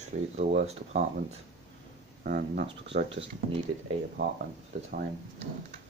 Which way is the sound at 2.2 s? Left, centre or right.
Right.